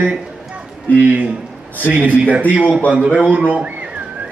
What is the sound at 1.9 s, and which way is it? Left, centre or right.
Speech, right.